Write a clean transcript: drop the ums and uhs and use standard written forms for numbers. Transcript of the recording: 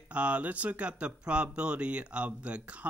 Let's look at the probability of the